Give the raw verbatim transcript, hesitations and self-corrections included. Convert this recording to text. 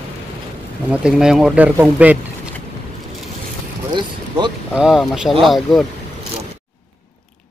Dumating na yung order kong bed. Yes, good. Ah, mashallah, good.